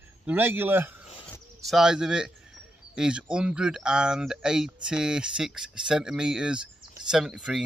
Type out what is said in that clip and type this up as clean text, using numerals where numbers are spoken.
The regular size of it is 186 centimeters, 73